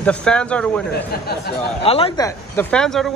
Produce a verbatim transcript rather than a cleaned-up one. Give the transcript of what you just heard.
The fans are the winner. That's right. I like that. The fans are the